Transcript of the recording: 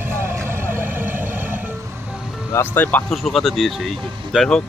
রাস্তায় পাথর শুকাতে দিয়েছে এই যে। যাই হোক।